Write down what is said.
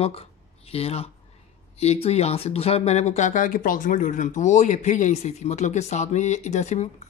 ये रहा एक तो यहाँ से, दूसरा मैंने आपको क्या कहा कि प्रॉक्सिमल ड्यूोडेनम, तो वो ये फिर यहीं से थी, मतलब कि साथ में ये इधर से भी।